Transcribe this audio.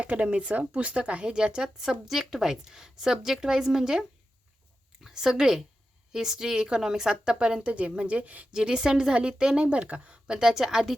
अकॅडमीचं पुस्तक आहे, ज्याच्यात सब्जेक्ट वाईज म्हणजे सगळे हिस्ट्री, इकॉनॉमिक्स आत्तापर्यंत जे म्हणजे जी रिसेंट झाली ते नाही बरं का, पण त्याच्या आधी.